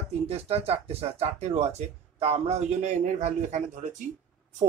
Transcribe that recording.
তিনটে স্টার, চারটে স্টার, চারটে রো আছে। তা আমরা ওই জন্য এন এর ভ্যালু এখানে ধরেছি 4।